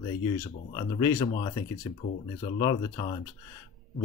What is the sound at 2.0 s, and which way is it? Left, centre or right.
Speech, left.